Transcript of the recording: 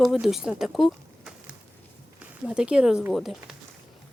Поведусь на такі розводи.